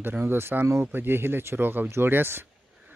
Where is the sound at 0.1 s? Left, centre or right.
Right.